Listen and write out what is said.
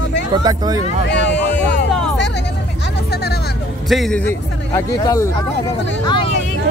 Contacto de ellos. Usted regáleme. Ah, no está grabando. Sí. Aquí está el...